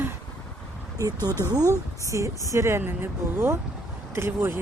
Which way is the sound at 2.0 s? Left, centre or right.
Right.